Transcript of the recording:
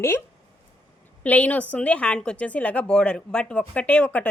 Plain వస్తుంది, హ్యాండ్కి వచ్చేసి ఇలాగ బోర్డర్. బట్ ఒక్కటే ఒకటి.